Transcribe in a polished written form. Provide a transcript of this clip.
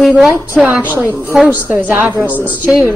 We like to actually post those addresses too.